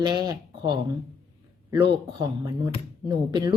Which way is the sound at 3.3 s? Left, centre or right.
Centre.